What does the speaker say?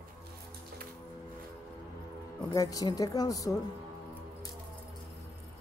O gatinho até cansou.